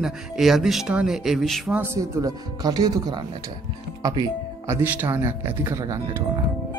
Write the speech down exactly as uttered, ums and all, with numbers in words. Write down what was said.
ඒ අධිෂ්ඨානය, ඒ විශ්වාසය තුළ කටයුතු කරන්නට අපි අධිෂ්ඨානයක් ඇති කරගන්නට ඕන.